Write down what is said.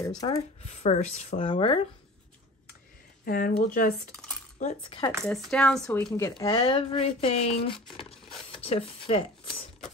Here's our first flower. And let's cut this down so we can get everything to fit.